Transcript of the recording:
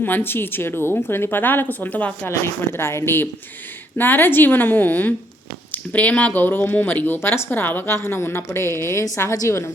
మంచి చెడు. క్రింది పదాలకు సొంత వాక్యాలు అనేటువంటిది రాయండి. నరజీవనము ప్రేమ, గౌరవము మరియు పరస్పర అవగాహన ఉన్నప్పుడే సహజీవనం.